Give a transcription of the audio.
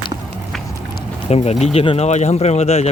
કેમ કે ડીજેનો અવાજ સાંભળે વધારે.